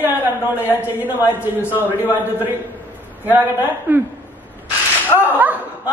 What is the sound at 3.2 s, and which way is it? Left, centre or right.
Speech, right.